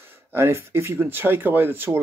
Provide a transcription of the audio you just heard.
And if you can take away the tall